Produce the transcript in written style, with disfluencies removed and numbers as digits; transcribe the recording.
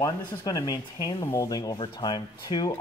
One, this is going to maintain the molding over time. Two,